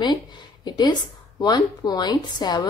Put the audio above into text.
It is 1.7.